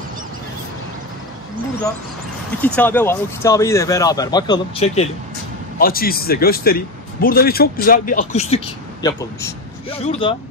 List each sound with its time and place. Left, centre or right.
2.6 s a man's voice: centre